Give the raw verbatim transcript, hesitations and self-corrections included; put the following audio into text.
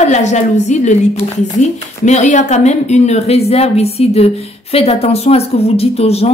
De la jalousie, de l'hypocrisie, mais il y a quand même une réserve ici de faites attention à ce que vous dites aux gens.